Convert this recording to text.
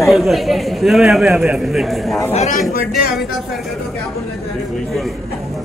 यहाँ पे, यहाँ पे, यहाँ पे, यहाँ पे। सर, आज बर्थडे अमिताभ सर का, तो क्या बोलना चाहेंगे?